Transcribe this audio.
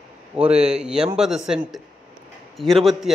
ஒரு 80 சென்ட் 20.